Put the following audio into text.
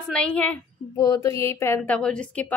नहीं है वो तो यही पहनता हो, जिसके पास।